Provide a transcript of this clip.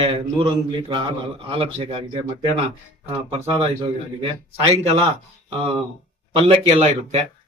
101 litre ಹಾಲಭಿಷೇಕ ಆಗಿದೆ. ಮಧ್ಯಾಹ್ನ ಪ್ರಸಾದ ಆಗಿದೆ. ಸಾಯಂಕಾಲ ಪಲ್ಲಕ್ಕಿ ಎಲ್ಲ ಇರುತ್ತೆ.